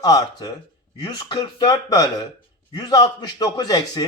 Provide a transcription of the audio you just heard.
Artı 144 bölü 169 eksi.